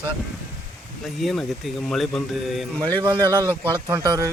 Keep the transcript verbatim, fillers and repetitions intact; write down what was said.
ಅಲ್ಲ, ಏನಾಗೈತೆ ಈಗ ಮಳೆ ಬಂದು ಏನು? ಮಳೆ ಬಂದು ಎಲ್ಲ ಕೊಳತ್ ಹೊಂಟಾವ್ರಿ.